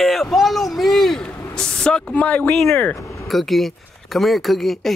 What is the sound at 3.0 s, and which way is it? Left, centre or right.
Vehicle, left.